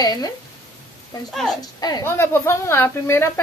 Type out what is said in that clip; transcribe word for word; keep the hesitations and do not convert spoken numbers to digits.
É, né? É. É. Bom, meu povo, vamos lá. Primeira